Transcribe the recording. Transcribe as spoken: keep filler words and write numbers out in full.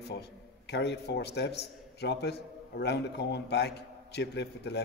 Foot. Carry it four steps, drop it, around the cone, back, chip lift with the left.